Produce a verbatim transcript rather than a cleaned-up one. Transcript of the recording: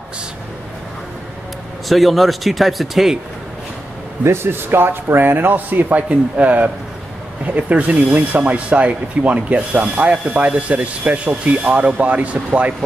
So you'll notice two types of tape. This is Scotch brand, and I'll see if I can, uh, if there's any links on my site if you want to get some. I have to buy this at a specialty auto body supply place.